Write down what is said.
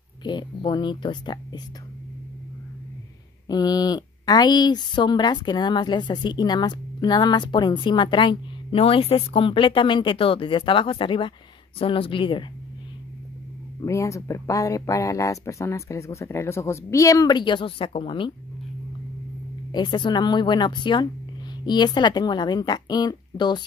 Qué bonito está esto. Hay sombras que nada más le haces así y nada más por encima traen. No, este es completamente todo. Desde hasta abajo hasta arriba son los glitter. Brillan súper padre para las personas que les gusta traer los ojos bien brillosos, o sea, como a mí. Esta es una muy buena opción. Y esta la tengo a la venta en